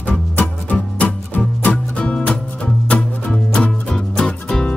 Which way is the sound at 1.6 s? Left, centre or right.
Centre.